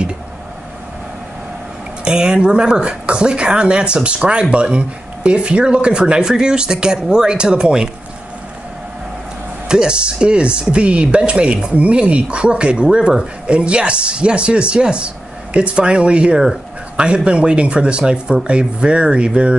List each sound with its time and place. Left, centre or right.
2.0 s speech: centre
9.7 s speech: centre
16.3 s a sound: centre
17.0 s speech: right